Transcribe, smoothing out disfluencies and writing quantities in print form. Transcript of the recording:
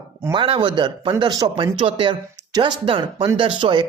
Manavadar 1575, Jasdan 1500.